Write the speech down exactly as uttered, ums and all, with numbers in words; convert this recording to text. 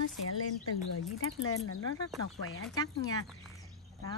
Nó sẽ lên từ ở dưới đất lên là nó rất là khỏe chắc nha. Đó.